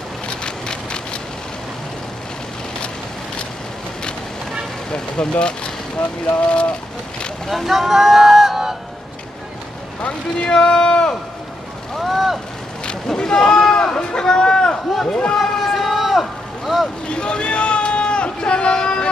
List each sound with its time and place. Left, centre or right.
0.3 s boat: left
4.9 s speech: left
7.4 s speech: centre
10.5 s speech: left
12.0 s speech: centre
13.0 s a sound: centre
15.0 s speech: left
15.3 s vehicle: centre
17.1 s a sound: left